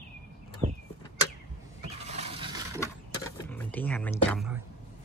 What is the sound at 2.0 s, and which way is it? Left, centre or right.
Roaring cats, centre.